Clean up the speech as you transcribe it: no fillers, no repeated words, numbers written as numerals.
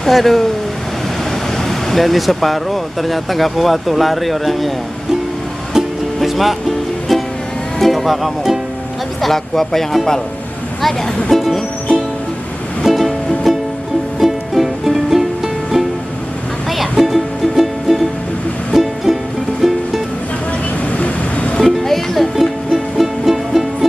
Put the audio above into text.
Aduh. Dan di separuh ternyata nggak kuat tuh, lari orangnya. Risma, coba kamu. Nggak bisa. Lagu apa yang hafal? Nggak ada. Hmm? Apa ya? Ayo.